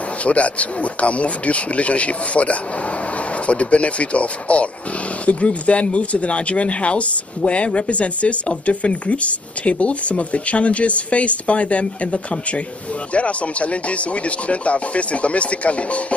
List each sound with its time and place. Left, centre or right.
0.2 s speech: left